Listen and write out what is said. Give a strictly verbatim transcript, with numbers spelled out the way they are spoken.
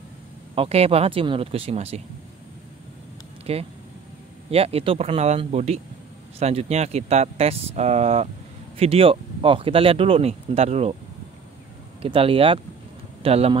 Oke banget sih menurutku sih masih. Oke. Ya, itu perkenalan body. Selanjutnya kita tes uh, video. Oh, kita lihat dulu nih, bentar dulu. Kita lihat dalam.